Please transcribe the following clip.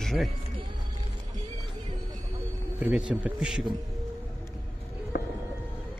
Привет всем подписчикам.